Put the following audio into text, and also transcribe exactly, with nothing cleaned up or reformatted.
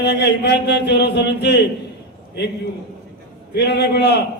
విధంగా హిమాయత్ చౌరస్తా నుంచి వీరన్న కూడా.